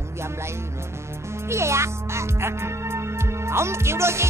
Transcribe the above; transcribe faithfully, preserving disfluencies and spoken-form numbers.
Không dám lấy nữa. Cái gì ạ? À, à, không chịu đưa.